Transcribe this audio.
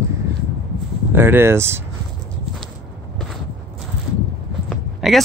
There it is. I guess.